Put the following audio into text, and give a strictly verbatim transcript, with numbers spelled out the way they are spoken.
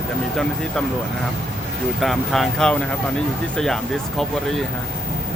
จะมีเจ้าหน้าที่ตำรวจนะครับ อยู่ตามทางเข้านะครับ ตอนนี้อยู่ที่สยามดิสคัฟเวอรี่ฮะ